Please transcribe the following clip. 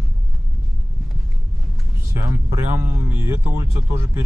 Всем прям и эта улица тоже.